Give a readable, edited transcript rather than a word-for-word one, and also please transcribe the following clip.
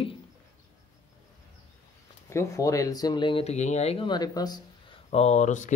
क्यों 4 LCM लेंगे तो यही आएगा हमारे पास। और उसके।